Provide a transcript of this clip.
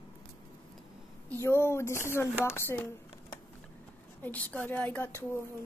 Yo, this is unboxing. I just got it. I got two of them.